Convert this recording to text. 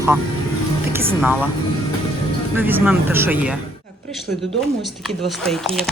Так і знала. Ми візьмемо те, що є. Так, прийшли додому, ось такі два стейки я.